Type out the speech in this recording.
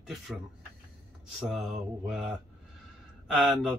Different. So, and I